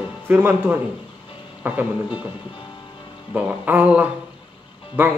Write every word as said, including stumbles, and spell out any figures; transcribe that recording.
Firman Tuhan ini akan meneguhkan kita bahwa Allah bang.